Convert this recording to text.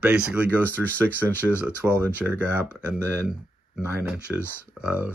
Basically goes through 6 inches, a 12-inch air gap, and then 9 inches of